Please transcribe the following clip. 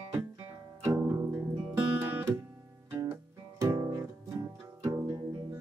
(no speech)